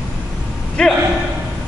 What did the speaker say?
Here.